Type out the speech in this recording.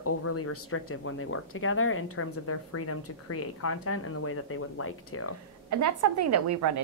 Overly restrictive when they work together in terms of their freedom to create content in the way that they would like to. And that's something that we run